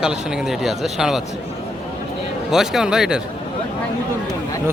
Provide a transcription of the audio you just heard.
কালেকশনে কিন্তু এটি আছে, ষাঁড় বাচ্চা। বয়স কেমন ভাই এটার?